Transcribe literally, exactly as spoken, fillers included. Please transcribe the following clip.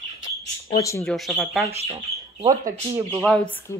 Очень дешево, так что вот такие бывают скидки.